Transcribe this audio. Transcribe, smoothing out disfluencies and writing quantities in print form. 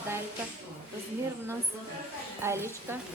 Дельта. Розмір у нас елічка.